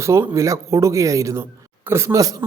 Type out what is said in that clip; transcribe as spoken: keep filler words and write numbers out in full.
വില കൂടുകയായിരുന്നു. ക്രിസ്മസും.